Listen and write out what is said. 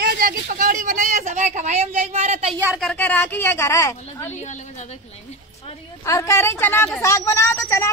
जाके पकौड़ी बनाई है, सब खवाई हम जाई मारे तैयार करके राखी है घर है। और कह रही चना का साग बनाओ तो चना।